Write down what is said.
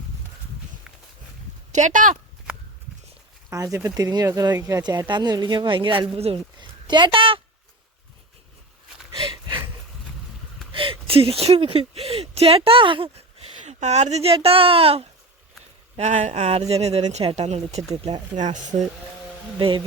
ചേട്ടാ. ആർജിപ്പോ തിരിഞ്ഞു നോക്കണ നോക്കുക. ചേട്ടാന്ന് വിളിക്കുമ്പോൾ ഭയങ്കര അത്ഭുതമാണ്. ചേട്ടാ ചിരിക്കുന്നു. ചേട്ടാ, ആർജ ചേട്ടാ. ഞാൻ ആർജനെ ഇതുവരെ ചേട്ടാന്ന് വിളിച്ചിട്ടില്ല. നാസ് ബേബി.